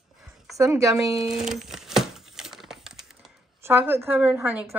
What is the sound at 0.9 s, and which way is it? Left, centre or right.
Crumpling, centre.